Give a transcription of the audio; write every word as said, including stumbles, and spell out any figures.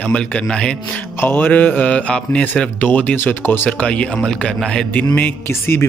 अमल करना है और आपने सिर्फ दो दिन सूरत कौसर का ये अमल करना है। दिन में किसी भी।